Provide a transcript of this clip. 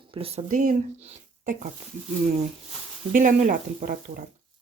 Плюс 1, така біля нуля температура.